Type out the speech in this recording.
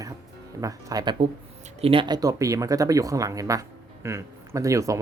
ครับ เห็นปะใส่ไปปุ๊บ ทีเนี้ยไอตัวปีมันก็จะไปอยู่ข้างหลังเห็นปะ มันจะอยู่ตรง